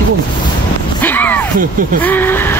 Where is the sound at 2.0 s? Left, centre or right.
Centre.